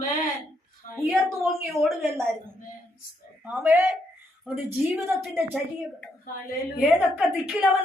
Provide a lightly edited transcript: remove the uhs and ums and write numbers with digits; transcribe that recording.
ഉയർന്നു പൊങ്ങി ഓടുകയല്ലായിരുന്നു. ആമേ. അവന്റെ ജീവിതത്തിന്റെ ചര്യകൾ ഏതൊക്കെ ദിക്കിലവൻ.